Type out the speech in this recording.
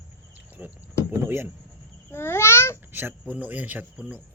Kurot. Puno yan. Shot puno yan, shot puno.